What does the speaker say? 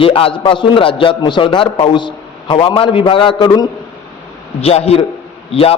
आजपासून राज्यात मुसळधार पाऊस हवामान विभागाकडून जाहीर. या.